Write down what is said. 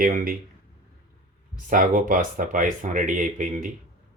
ఏముంది, sago pasta పాయసం ready అయిపోయింది.